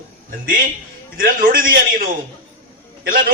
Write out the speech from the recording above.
ನಂದಿ, ಇದ್ರೆಲ್ಲ ನೋಡಿದೀಯ ನೀನು? ಎಲ್ಲ.